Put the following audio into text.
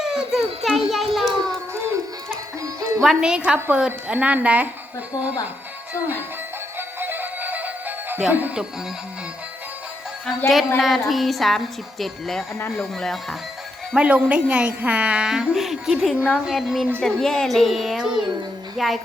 ถูกใจยายลอง วันนี้เขาเปิดอันนั้นได้ เปิดโปรบ่ะช่วงไหน เดี๋ยวจบ อ่ะยาย 7 นาที 37 แล้ว อันนั้นลงแล้วค่ะ ไม่ลงได้ไงคะ คิดถึงน้องแอดมินจะแย่แล้ว ยาย